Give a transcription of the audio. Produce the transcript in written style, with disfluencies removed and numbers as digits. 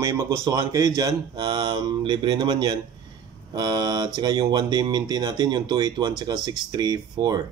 May magustuhan kayo dyan, libre naman yan. Tsaka yung one day maintain natin, yung 281 tsaka 634.